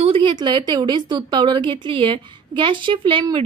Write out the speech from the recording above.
दूध घेतलंय तेवढीच दूध पावडर घेतली आहे. गॅसची फ्लेम.